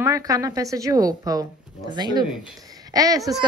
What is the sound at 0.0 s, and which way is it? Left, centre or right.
Speech, centre.